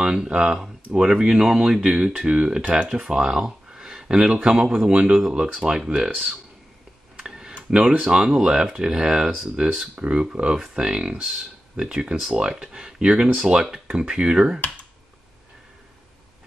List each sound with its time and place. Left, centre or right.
0.0 s speech: centre
2.6 s speech: right
2.9 s speech: centre
5.5 s speech: centre
7.2 s tick-tock: centre
8.0 s speech: centre